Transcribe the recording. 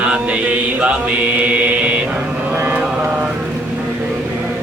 ദൈവമേ.